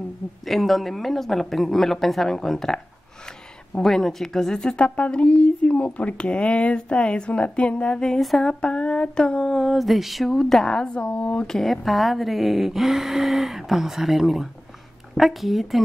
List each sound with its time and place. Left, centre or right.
0.5 s a woman's voice: centre
8.2 s speech: centre
8.5 s a sound: centre
9.5 s speech: centre; by 11.4 s left
11.4 s speech: centre